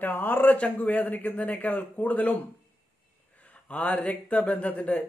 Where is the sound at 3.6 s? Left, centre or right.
Left.